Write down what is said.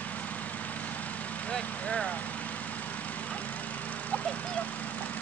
Good girl. Okay, heel.